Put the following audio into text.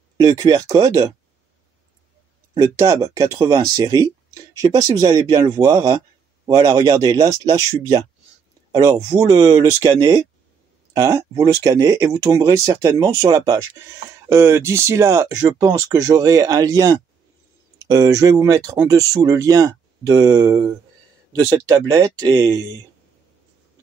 Le QR code, le Tab 80 série. Je ne sais pas si vous allez bien le voir, hein. Voilà, regardez, là, je suis bien. Alors, vous le scannez, hein, vous le scannez et vous tomberez certainement sur la page. D'ici là, je pense que j'aurai un lien. Je vais vous mettre en dessous le lien de cette tablette et